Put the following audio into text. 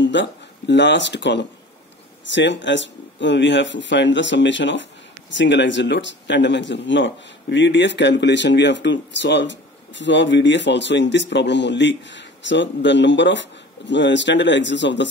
The last column, same as we have find the summation of single axle loads, tandem axle. Now VDF calculation, we have to solve for VDF also in this problem only. So the number of standard axles of the